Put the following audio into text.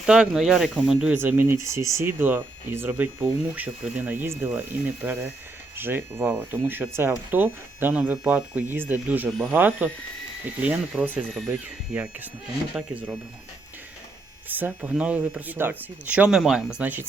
Так, але я рекомендую замінити всі сідла і зробити по уму, щоб людина їздила і не переживала. Тому що це авто в даному випадку їздить дуже багато, і клієнт просить зробити якісно. Тому так і зробимо. Все, погнали випрасувати сідла. Що ми маємо? Значить,